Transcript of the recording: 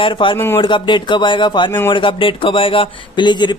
यार farming mode का update कब आएगा, फार्मिंग मोड का अपडेट कब आएगा, प्लीज।